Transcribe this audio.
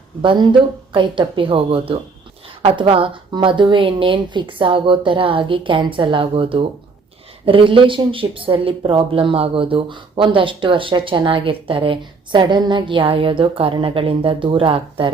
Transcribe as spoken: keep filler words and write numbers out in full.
ಬಂದು ಕೈ ತಪ್ಪಿ ಹೋಗೋದು, ಅಥವಾ ಮದುವೆ ಇನ್ನೇನು ಫಿಕ್ಸ್ ಆಗೋ ಥರ ಆಗಿ ಕ್ಯಾನ್ಸಲ್ ಆಗೋದು, ರಿಲೇಷನ್ಶಿಪ್ಸಲ್ಲಿ ಪ್ರಾಬ್ಲಮ್ ಆಗೋದು. ಒಂದಷ್ಟು ವರ್ಷ ಚೆನ್ನಾಗಿರ್ತಾರೆ, ಸಡನ್ನಾಗಿ ಯಾವ್ಯಾವುದೋ ಕಾರಣಗಳಿಂದ ದೂರ ಆಗ್ತಾರೆ.